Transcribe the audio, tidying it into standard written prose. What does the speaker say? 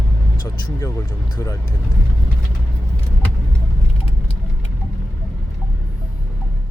저 충격을 좀 덜 할 텐데.